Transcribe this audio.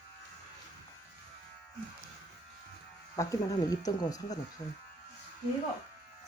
맞기만 하면 입던 거 상관없어요. 얘가.